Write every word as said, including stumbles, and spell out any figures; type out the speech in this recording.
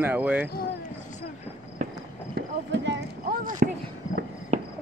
That way. Oh, there's this one over there. Oh, look, they.